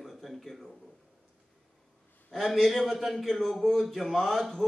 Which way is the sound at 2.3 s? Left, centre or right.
Centre.